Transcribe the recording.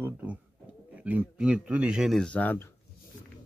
Tudo limpinho, tudo higienizado.